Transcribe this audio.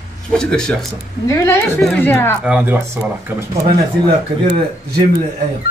شنو بغيتي داك الشيء حفصة؟ ندير لها شوية وجهها. راه ندير واحد الصورة هكا باش أنا دير هكا، دير j'aime الايه.